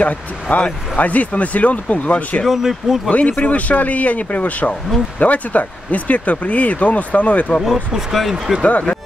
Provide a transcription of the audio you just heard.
А здесь-то населенный пункт вообще. Населенный пункт. Вы не превышали, и я не превышал. Ну, давайте так, инспектор приедет, он установит вопрос. Вот пускай инспектор. Да.